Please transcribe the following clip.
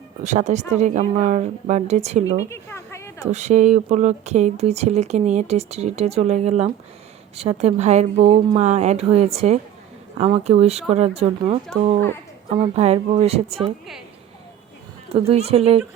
27 তারিখ আমার বার্থডে ছিল, তো সেই উপলক্ষেই দুই ছেলেকে নিয়ে টেস্টি ট্রিটে চলে গেলাম। সাথে ভাইয়ের বউ মা অ্যাড হয়েছে আমাকে উইশ করার জন্য। তো আমার ভাইয়ের বউ এসেছে, তো দুই ছেলে।